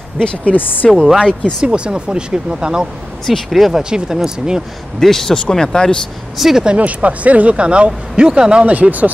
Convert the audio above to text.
Deixa aquele seu like, se você não for inscrito no canal, se inscreva, ative também o sininho, deixe seus comentários, siga também os parceiros do canal e o canal nas redes sociais.